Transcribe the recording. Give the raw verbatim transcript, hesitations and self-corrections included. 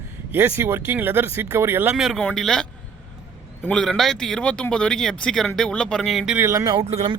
A C working, leather seat cover எல்லாமே இருக்கும் வண்டியில். உங்களுக்கு ரெண்டாயிரத்தி இருபத்தொம்போது வரைக்கும் எஃப்சி கரண்ட்டு. உள்ளே பாருங்கள், இன்டீரியர் எல்லாமே, அவுட்லுக் எல்லாமே.